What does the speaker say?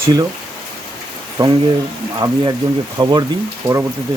ছিল সঙ্গে আমি একজনকে খবর দিই, পরবর্তীতে।